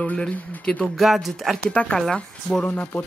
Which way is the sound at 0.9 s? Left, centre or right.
Centre.